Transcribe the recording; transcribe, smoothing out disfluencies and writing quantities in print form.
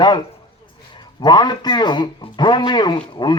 வானத்தையும் பூமியும்.